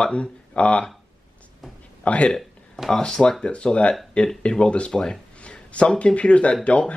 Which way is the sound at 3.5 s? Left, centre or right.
Left.